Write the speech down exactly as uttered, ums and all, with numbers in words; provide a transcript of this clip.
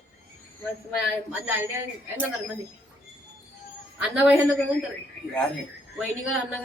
ಮತ್ತ್ ಮ- ಅಂದ ಐಡಿಯಾ ಹೆಂಗಂದಾರ ಮಂದಿ? ಅನ್ನ ಹೆಂಗ ಅಂತಾರೆ. ಯಾರು? ವೈನಿಗಳ ಅನ್ನ.